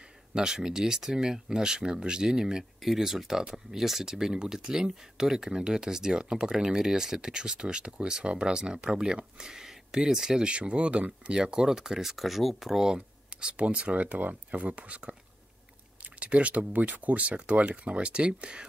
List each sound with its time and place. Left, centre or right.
0.3 s speech: centre
12.8 s speech: right